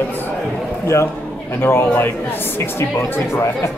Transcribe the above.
Yeah. And they're all like $60 a draft.